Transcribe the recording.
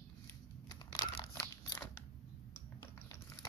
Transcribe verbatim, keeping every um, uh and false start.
(no speech)